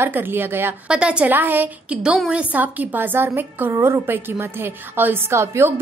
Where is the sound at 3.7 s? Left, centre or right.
Right.